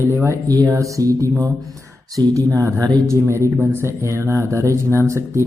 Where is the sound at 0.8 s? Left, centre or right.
Right.